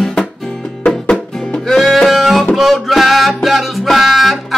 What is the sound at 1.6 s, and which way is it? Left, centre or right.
Music, centre.